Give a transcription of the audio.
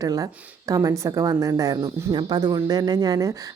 കമൻസൊക്കെ വന്നിട്ടുണ്ടായിരുന്നു. അപ്പോൾ അതുകൊണ്ട് തന്നെ ഞാൻ